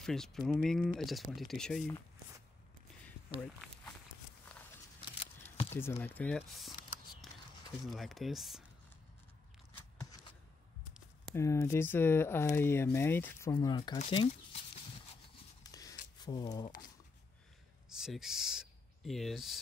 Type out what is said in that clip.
Finished blooming. I just wanted to show you. Alright, these are like that. These are like this. This I made from a cutting for 6 years.